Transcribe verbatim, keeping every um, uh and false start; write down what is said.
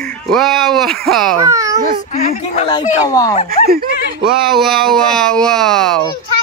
Wow wow. Just looking like a wow. Wow wow wow wow.